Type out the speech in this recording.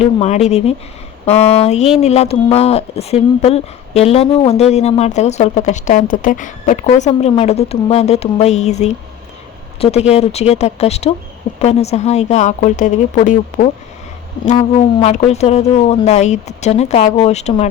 ಮಾಡಿದ್ದೀವಿ. ಏನಿಲ್ಲ, ತುಂಬ ಸಿಂಪಲ್. ಎಲ್ಲನೂ ಒಂದೇ ದಿನ ಮಾಡಿದಾಗ ಸ್ವಲ್ಪ ಕಷ್ಟ ಅನಿಸುತ್ತೆ. ಬಟ್ ಕೋಸಂಬರಿ ಮಾಡೋದು ತುಂಬ ಅಂದರೆ ತುಂಬ ಈಸಿ. ಜೊತೆಗೆ ರುಚಿಗೆ ತಕ್ಕಷ್ಟು ಉಪ್ಪನ್ನು ಸಹ ಈಗ ಹಾಕ್ಕೊಳ್ತಾ ಇದ್ದೀವಿ, ಪುಡಿ ಉಪ್ಪು. ನಾವು ಮಾಡ್ಕೊಳ್ತಿರೋದು ಒಂದು 5 ಜನಕ್ಕೆ ಆಗುವಷ್ಟು.